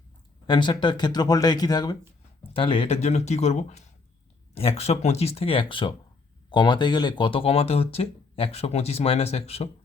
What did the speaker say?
অ্যান্সারটা ক্ষেত্রফলটা একই থাকবে। তাহলে এটার জন্য কি করব? 125 থেকে 100 কমাতে গেলে কত কমাতে হচ্ছে? 125 মাইনাস 100।